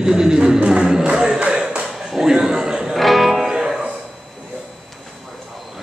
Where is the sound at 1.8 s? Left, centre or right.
Centre.